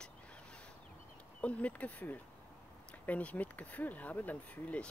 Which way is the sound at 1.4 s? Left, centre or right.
Left.